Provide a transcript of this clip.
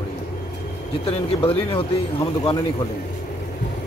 जितने इनकी बदली नहीं होती हम दुकानें नहीं खोलेंगे।